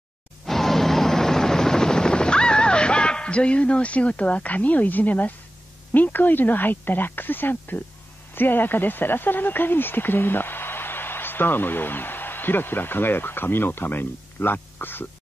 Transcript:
女優のお仕事は髪をいじめます。ミンクオイルの入ったラックスシャンプー。艶やかでサラサラの髪にしてくれるの。スターのようにキラキラ輝く髪のためにラックス。